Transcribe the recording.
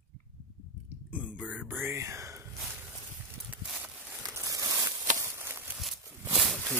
Vertebrae.